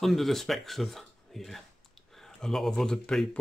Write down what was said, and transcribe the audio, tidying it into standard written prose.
Under the specs of, yeah, a lot of other people.